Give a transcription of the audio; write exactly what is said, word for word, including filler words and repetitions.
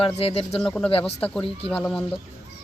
যে এদের জন্য কোনো ব্যবস্থা করি কি ভালো মন্দ।